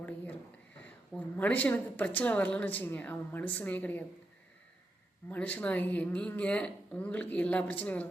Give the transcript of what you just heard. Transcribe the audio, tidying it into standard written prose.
இயல்பு. ஒரு மனுஷனுக்கு பிரச்சனை வரலன்னு வச்சுங்க, அவன் மனுஷனே கிடையாது. மனுஷனாகிய நீங்கள், உங்களுக்கு எல்லா பிரச்சனையும் வருது.